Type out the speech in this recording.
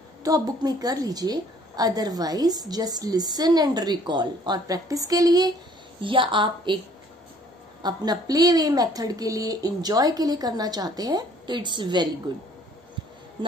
तो आप बुक में कर लीजिए, otherwise just listen and recall. और प्रैक्टिस के लिए या आप एक अपना play way method के लिए, एंजॉय के लिए करना चाहते हैं तो it's very good.